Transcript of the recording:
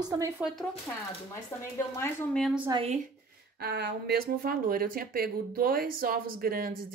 Também foi trocado, mas também deu mais ou menos aí o mesmo valor. Eu tinha pego dois ovos grandes.